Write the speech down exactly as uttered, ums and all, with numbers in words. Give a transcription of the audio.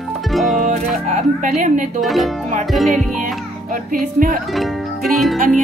और अब पहले हमने दो अदद टमाटर ले लिए हैं और फिर इसमें ग्रीन अनियन।